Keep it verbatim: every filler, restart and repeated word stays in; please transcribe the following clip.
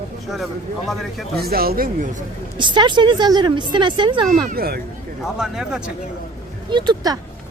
Şöyle bir. Allah bereket versin. Biz de aldın mı yoksa? İsterseniz alırım, istemezseniz almam. Yok. Allah nerede çekiyor? YouTube'da.